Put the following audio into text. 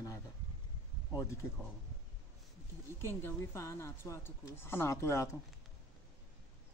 N'aka ọ dike ka ọ bụ. Ikenga wụ ife a na-atụ atụ ka osisi. A na-atụ ya atụ.